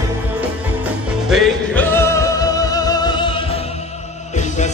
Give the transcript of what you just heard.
Tình ơi.